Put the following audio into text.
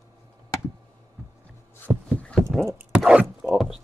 Alright, box.